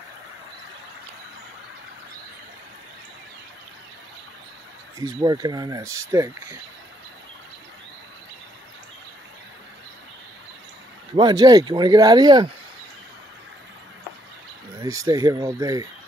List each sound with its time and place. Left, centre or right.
4.9 s speech: centre
11.1 s speech: centre
14.8 s speech: centre